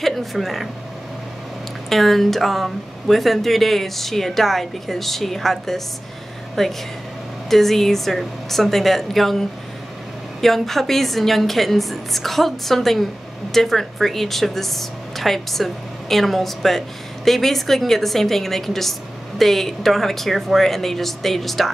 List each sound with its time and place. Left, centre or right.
0.0 s a woman's voice: centre
1.9 s a woman's voice: centre
10.4 s a woman's voice: centre